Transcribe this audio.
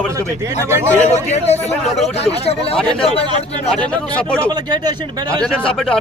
Attender support. Gate వేసిండు. Attender support.